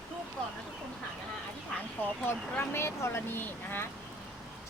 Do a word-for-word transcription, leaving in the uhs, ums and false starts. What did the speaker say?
ธูปก่อนนะทุกคนค่ะนะคะอธิษฐานขอพรพระแม่ธรณีนะคะ